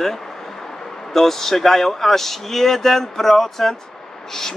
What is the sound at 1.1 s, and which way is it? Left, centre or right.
Speech, centre.